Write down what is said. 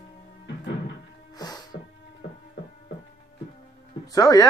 So yeah,